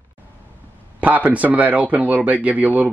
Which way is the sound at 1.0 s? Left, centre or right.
Right.